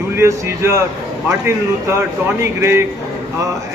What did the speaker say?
Julius Caesar, Martin Luther, Tony Greig,